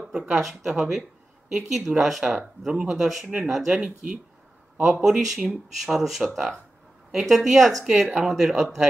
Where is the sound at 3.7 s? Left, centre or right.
Centre.